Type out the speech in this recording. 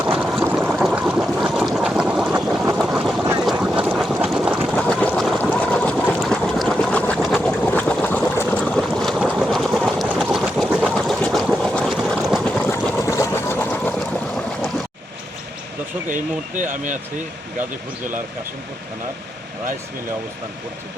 দর্শক, এই মুহূর্তে আমি আছি গাজীপুর জেলার কাশিমপুর থানার রাইস মিলে অবস্থান করছি।